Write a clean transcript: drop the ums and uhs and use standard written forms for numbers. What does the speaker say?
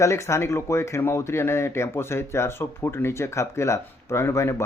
તાત્કાલિક સ્થાનિક લોકોએ ખીણમાં ઉતરી અને ટેમ્પો સહિત 400 ફૂટ નીચે ખાબકેલા પ્રવીણભાઈને.